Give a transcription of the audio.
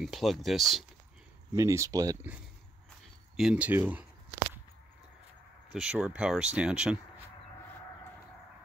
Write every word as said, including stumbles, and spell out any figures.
And plug this mini split into the shore power stanchion.